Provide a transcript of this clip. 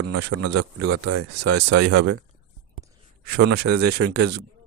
0 0 যোগ করলে কত হয়? 6 6 হবে। শূন্যর সাথে যে সংখ্যা।